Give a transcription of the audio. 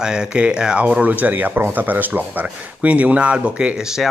che a orologeria pronta per esplodere. Quindi un albo che se